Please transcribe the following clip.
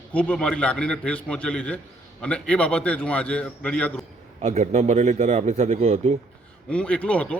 ખૂબ મારી લાગણીને ઠેસ પહોંચેલી છે અને એ બાબતે જ હું આજે નડિયાદ આ ઘટના બનેલી ત્યારે આપણી સાથે કોઈ હતું? હું એકલો હતો.